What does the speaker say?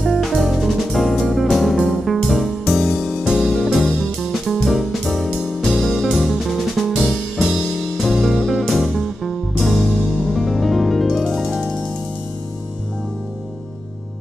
(no speech)